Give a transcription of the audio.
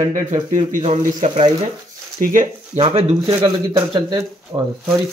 150 rupees only इसका price है, ठीक है। यहाँ पे दूसरे कलर की तरफ चलते हैं, और सॉरी।